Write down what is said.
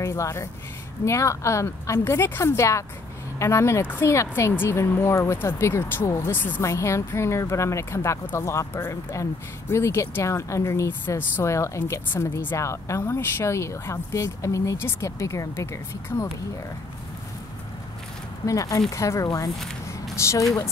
Lauter. Now I'm going to come back and I'm going to clean up things even more with a bigger tool. This is my hand pruner, but I'm going to come back with a lopper and really get down underneath the soil and get some of these out. I want to show you how big, I mean, they just get bigger and bigger. If you come over here, I'm going to uncover one, show you what